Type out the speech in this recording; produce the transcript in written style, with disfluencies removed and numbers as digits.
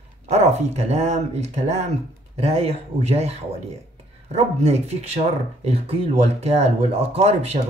أرى في كلام، الكلام رايح وجاي حواليك. ربنا يكفيك شر القيل والكال والأقارب شغل.